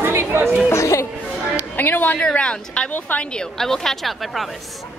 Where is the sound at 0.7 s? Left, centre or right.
Left.